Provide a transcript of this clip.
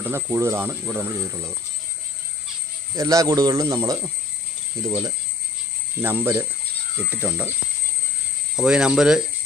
കിട്ടുന്ന കൂടുകളാണ് ഇവിടെ നമ്മൾ ചെയ്തിട്ടുള്ളത്. എല്ലാ കൂടുകളിലും നമ്മൾ ഇതുപോലെ നമ്പർ ഇട്ടിട്ടുണ്ട്. അപ്പോൾ ഈ നമ്പർ